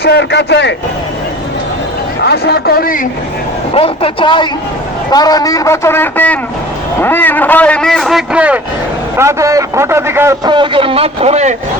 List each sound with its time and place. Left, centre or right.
0.0 s a man's voice: left
2.2 s a man's voice: left
3.8 s a man's voice: left; by 11.5 s right